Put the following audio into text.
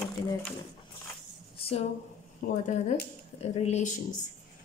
So what are the relations?